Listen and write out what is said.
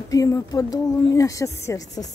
Любимый подол, у меня сейчас сердце.